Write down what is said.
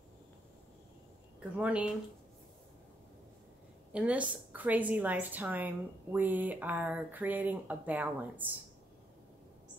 Good morning. In this crazy lifetime, we are creating a balance.